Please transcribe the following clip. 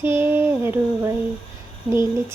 చేరువై నిలిచి.